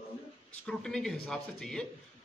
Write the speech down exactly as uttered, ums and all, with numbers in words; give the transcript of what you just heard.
Scrutiny के हिसाब से चाहिए।